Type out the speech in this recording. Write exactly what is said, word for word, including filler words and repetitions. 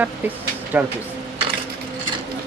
চার পিস। চার পিস।